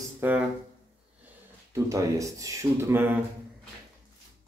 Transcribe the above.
Tutaj jest siódme.